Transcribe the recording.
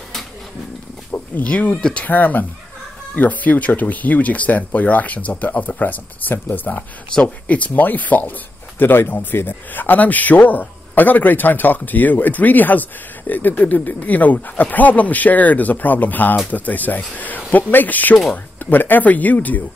You determine your future to a huge extent by your actions of the present. Simple as that. So it's my fault that I don't feel it. And I'm sure I've had a great time talking to you. It really has, you know, a problem shared is a problem halved, that they say. But make sure, whatever you do,